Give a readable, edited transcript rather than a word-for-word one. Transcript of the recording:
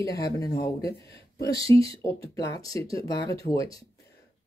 Hebben en houden precies op de plaats zitten waar het hoort.